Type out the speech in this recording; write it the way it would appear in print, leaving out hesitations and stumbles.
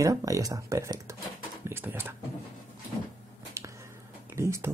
Mira, ahí está, perfecto. Listo, ya está. Listo.